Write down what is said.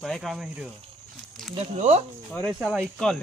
एकरा में हीरो। देख लो। अरे साला ई कल।